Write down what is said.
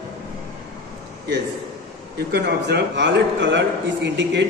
Yes, you can observe violet color is indicate.